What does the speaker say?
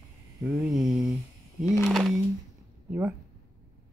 우이, 이, 이리 와.